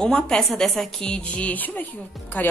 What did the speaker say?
Uma peça dessa aqui de... Deixa eu ver aqui o carioca.